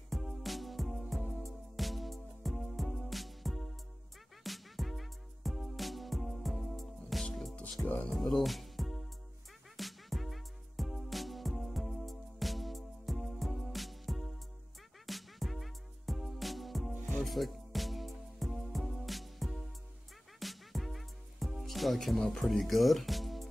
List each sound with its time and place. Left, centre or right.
0.1 s music: centre
7.8 s music: left
8.1 s music: centre
22.2 s speech: centre